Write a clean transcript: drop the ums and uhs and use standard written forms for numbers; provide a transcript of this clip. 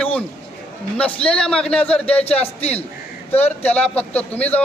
घेऊन नसलेल्या मागण्या जर द्यायच्या असतील तर त्याला फक्त तुम्ही जबाब.